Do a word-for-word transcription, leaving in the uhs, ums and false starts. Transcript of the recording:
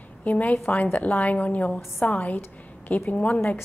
You may find that lying on your side, keeping one leg